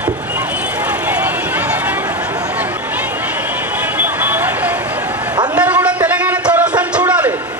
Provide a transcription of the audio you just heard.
అందరూ కూడా తెలంగాణ చౌరస్తాను చూడాలి.